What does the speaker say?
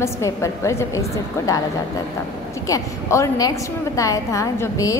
Paper पर जब acid को डाला जाता है तब, ठीक है। और नेक्स्ट में बताया था जो बेस।